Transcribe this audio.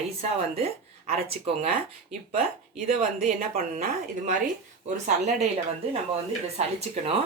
நைஸாக வந்து அரைச்சிக்கோங்க. இப்போ இதை வந்து என்ன பண்ணணும்னா, இது மாதிரி ஒரு சல்லடையில் வந்து நம்ம வந்து இதை சலிச்சுக்கணும்.